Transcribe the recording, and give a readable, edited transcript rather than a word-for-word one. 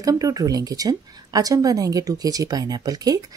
Welcome to Drooling Kitchen. आज हम बनाएंगे 2 kg pineapple cake.